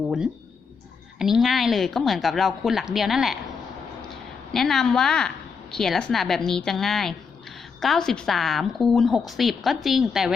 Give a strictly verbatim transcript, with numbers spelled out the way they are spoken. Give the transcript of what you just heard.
นย์ อันนี้ง่ายเลยก็เหมือนกับเราคูณหลักเดียวนั่นแหละ แนะนำว่าเขียนลักษณะแบบนี้จะง่าย เก้าสิบสาม คูณ หกสิบ ก็จริงแต่